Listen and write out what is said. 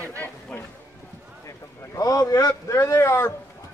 Oh, yep, there they are.